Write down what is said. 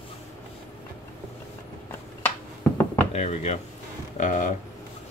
There we go.